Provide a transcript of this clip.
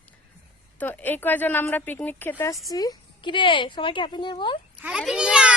তো এই কয়জন আমরা পিকনিক খেতে আসছি। কিরে, সবাইকে happy new year বল।